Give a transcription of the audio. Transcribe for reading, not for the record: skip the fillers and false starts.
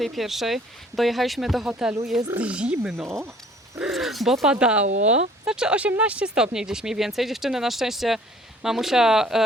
Pierwszej dojechaliśmy do hotelu, jest zimno, bo padało. Znaczy 18 stopni gdzieś mniej więcej. Dziewczyny na szczęście mamusia.